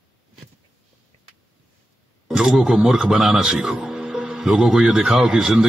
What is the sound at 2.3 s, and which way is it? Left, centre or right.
A man's voice, centre.